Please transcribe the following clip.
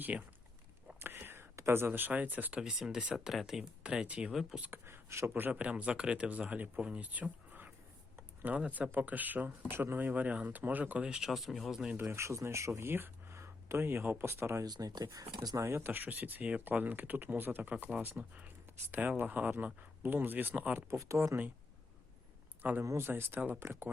Є. Тепер залишається 183 третій випуск, щоб уже прям закрити взагалі повністю. Ну, але це поки що чорновий варіант. Може, колись часом його знайду. Якщо знайшов їх, то і його постараюсь знайти. Не знаю, я та щось із цієї обкладинки. Тут муза така класна, Стелла гарна. Блум, звісно, арт повторний. Але муза і Стелла прикольні.